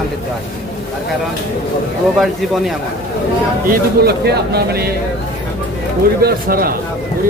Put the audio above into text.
আনন্দিত আর কি। তার কারণ প্রবাস জীবনই এমন। ঈদ উপলক্ষে আপনার মানে পরিবার ছাড়া।